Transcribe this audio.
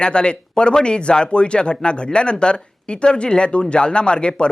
आले. परभणीत जाळपोळीच्या घटना घडल्यानंतर इतर जिल्ह्यातून जालना मार्गे.